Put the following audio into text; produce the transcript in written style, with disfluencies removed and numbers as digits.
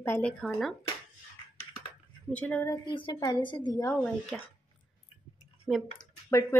पहले खाना। मुझे लग रहा है कि इसमें पहले से दिया हुआ है क्या, मैं।